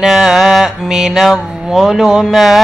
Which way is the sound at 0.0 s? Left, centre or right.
Centre.